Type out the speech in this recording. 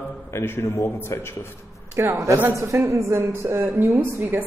Eine schöne Morgenzeitschrift. Genau, darin zu finden sind News wie gestern.